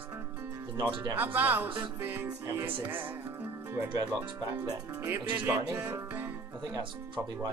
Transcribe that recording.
The knotted empresses who had dreadlocks back then, and she's got an inkling. I think that's probably why.